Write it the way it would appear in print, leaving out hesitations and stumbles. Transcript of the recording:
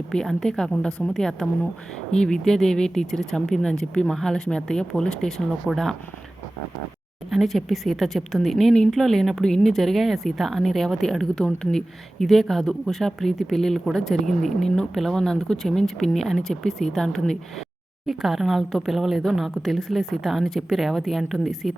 చెప్పి, అంతేకాకుండా సుమతి అత్తమ్మను ఈ విద్యాదేవి టీచర్ చంపిందని చెప్పి మహాలక్ష్మి అత్తయ్య పోలీస్ స్టేషన్లో కూడా అని చెప్పి సీత చెప్తుంది. నేను ఇంట్లో లేనప్పుడు ఇన్ని జరిగాయా సీత అని రేవతి అడుగుతూ ఉంటుంది. ఇదే కాదు, ఉషా ప్రీతి పెళ్ళిళ్ళు కూడా జరిగింది, నిన్ను పిలవనందుకు క్షమించి పిన్ని అని చెప్పి సీత అంటుంది. ఈ కారణాలతో పిలవలేదో నాకు తెలుసులే సీత అని చెప్పి రేవతి అంటుంది. సీత.